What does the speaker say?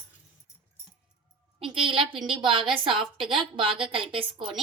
ఇంకా ఇలా పిండి బాగా సాఫ్ట్గా బాగా కలిపేసుకొని.